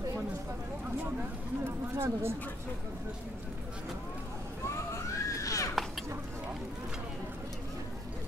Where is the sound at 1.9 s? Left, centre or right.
Right.